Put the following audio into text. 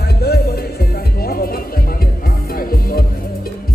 เลยบ่ได้สตังค์หัวก็พักแต่มาไม่หาไอ้ทุกคน